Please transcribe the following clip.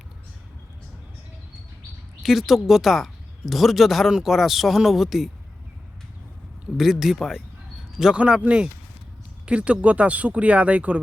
কৃতজ্ঞতা, ধৈর্য ধারণ করা, সহানুভূতি বৃদ্ধি পায়। যখন আপনি কৃতজ্ঞতা, শুকরিয়া আদায় করবেন।